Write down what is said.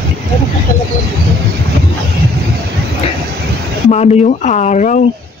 Maano yung araw.